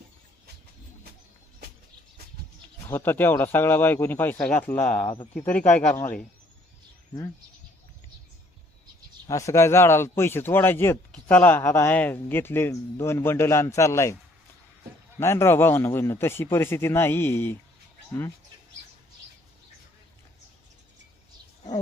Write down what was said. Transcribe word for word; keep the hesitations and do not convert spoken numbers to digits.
होता तेवढा सगळा बायकोनी पैसा घातला, आता ती तरी काय करणार आहे? हं? असं काय झाडाला पैसे तोडायचे की चला आता हे घेतले दोन बंडल आणि चाललाय. नाही ना राव भावांनो बहिणींनो, तशी परिस्थिती नाही. हं?